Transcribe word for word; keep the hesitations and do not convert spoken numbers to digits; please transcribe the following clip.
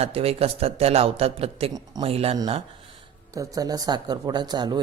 नातेवाईक असतात त्या लावतात प्रत्येक महिलांना. तर चला, साखरपुडा चालू.